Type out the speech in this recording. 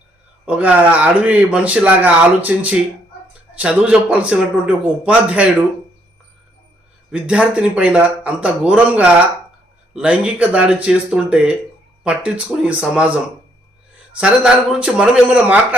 ఒక అడవి మనిషిలాగా ఆలోచించి చదువు చెప్పాల్సినటువంటి ఒక ఉపాధ్యాయుడు విద్యార్థిని పైన అంత ఘోరంగా లైంగిక దాడి చేస్తుంటే పట్టించుకుని ఈ సమాజం. సరే, దాని గురించి మనం ఏమైనా.